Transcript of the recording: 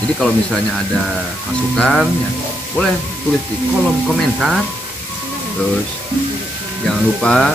Jadi kalau misalnya ada masukan ya boleh tulis di kolom komentar. Terus jangan lupa.